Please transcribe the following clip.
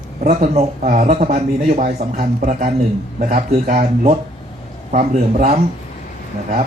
รัฐบาลมีนโยบายสำคัญประการหนึ่งนะครับ คือการลด ความเหลื่อมล้ำ นะครับ